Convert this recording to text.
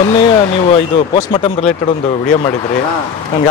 ಮೊನ್ನೆ ನೀವು ಇದು post mortem related ಒಂದು ವಿಡಿಯೋ ಮಾಡಿದ್ರಿ. ನನಗೆ.